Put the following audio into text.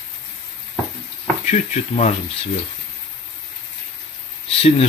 Чуть-чуть мажем сверху. Сильно.